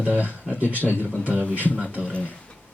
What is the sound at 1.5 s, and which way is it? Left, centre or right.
Speech, left.